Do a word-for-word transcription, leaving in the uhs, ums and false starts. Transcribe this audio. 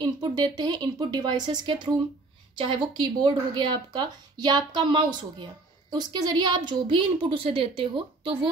Input देते हैं input devices के थ्रू, चाहे वो कीबोर्ड हो गया आपका या आपका माउस हो गया, उसके ज़रिए आप जो भी इनपुट उसे देते हो तो वो।